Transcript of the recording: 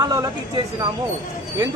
వాళ్ళకి ఇచ్చేసినాము. ఎందుకు?